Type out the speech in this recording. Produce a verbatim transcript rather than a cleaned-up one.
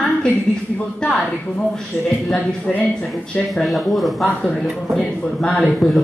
Anche di difficoltà a riconoscere la differenza che c'è tra il lavoro fatto nell'economia informale e quello